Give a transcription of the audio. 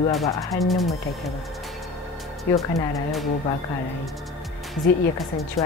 Ba a hannunmu take ba. Yau kana raye, gobe ba ka raye. Zai iya kasancewa.